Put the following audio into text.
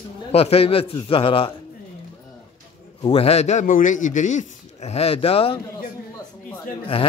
فاطمة الزهراء، وهذا مولاي إدريس، هذا.